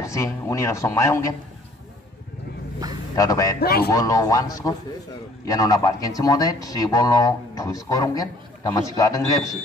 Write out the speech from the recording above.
FC uni rasong mai ong·gen. Da·ode 2 ball-o 1 score. Ianona batgenchimode 3 ball-o 2 score ong·gen. Damasi Gadinggre FC.